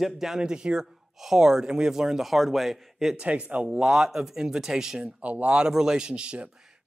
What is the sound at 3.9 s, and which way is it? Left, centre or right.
Speech, centre.